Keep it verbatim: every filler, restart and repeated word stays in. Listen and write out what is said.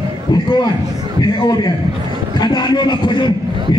ሂጎዋን ሄኦቢያን ቀዳኖ መኮጀብ።